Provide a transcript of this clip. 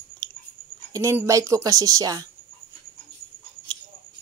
In-invite ko kasi siya.